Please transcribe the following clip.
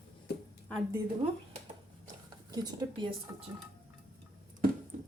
আর দিয়ে দেবো কিছুটা পেঁয়াজ কুচি।